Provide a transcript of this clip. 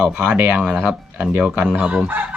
ผาแดงนะครับ อันเดียวกันนะครับผม